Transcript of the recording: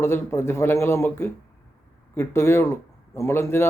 കൂടുതൽ പ്രതിഫലങ്ങൾ നമുക്ക് കിട്ടുകയുള്ളൂ. നമ്മളെന്തിനാ?